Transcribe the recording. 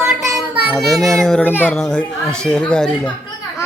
അത് തന്നെയാണ് ഇവരോടും പറഞ്ഞത്, പക്ഷേ ഒരു കാര്യമില്ല.